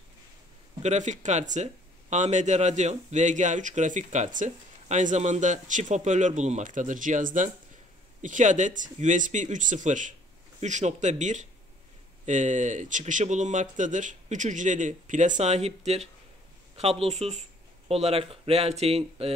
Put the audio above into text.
Grafik kartı AMD Radeon VGA 3 grafik kartı. Aynı zamanda çift hoparlör bulunmaktadır cihazdan. 2 adet USB 3.0 3.1 çıkışı bulunmaktadır. 3 hücreli pile sahiptir. Kablosuz olarak Realtek'in